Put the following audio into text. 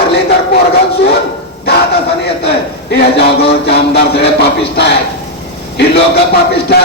मारली तर पोरगा सून 10 तासाने येत. हे ह्याच्या अगोदरचे आमदार सगळे पापिष्ट आहेत, ही लोक पापिष्ट.